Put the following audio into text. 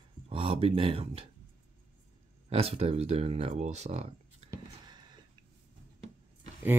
Well, I'll be damned. That's what they was doing in that wool sock.